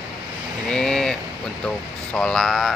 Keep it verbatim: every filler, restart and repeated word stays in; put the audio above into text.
Ini untuk solar.